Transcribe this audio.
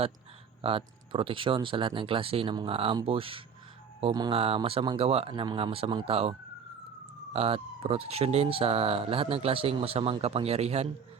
At proteksyon sa lahat ng klase ng mga ambush o mga masamang gawa ng mga masamang tao. At proteksyon din sa lahat ng klaseng masamang kapangyarihan.